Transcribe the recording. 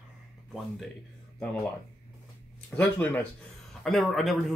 One day down the line. It's actually nice. I never knew.